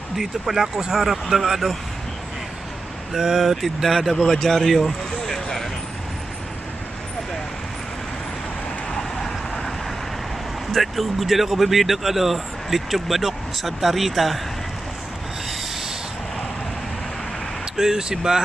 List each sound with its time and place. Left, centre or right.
0.2 s speech: centre
1.0 s speech: centre
3.1 s speech: centre
4.2 s speech: centre
9.2 s vehicle: centre
10.7 s speech: centre
17.7 s speech: centre